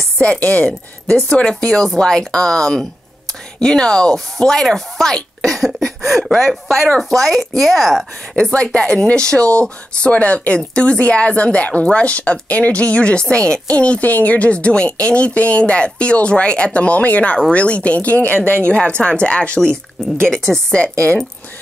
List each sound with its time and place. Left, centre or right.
0.2 s speech: left; by 8.1 s centre
8.4 s speech: centre